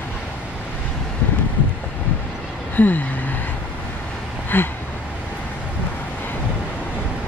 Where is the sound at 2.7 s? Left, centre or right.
Left.